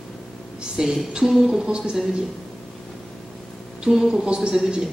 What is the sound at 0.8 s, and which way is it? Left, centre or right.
Speech, centre.